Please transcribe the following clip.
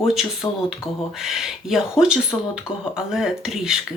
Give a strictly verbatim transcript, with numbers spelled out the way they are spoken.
Хочу солодкого. Я хочу солодкого, але трішки.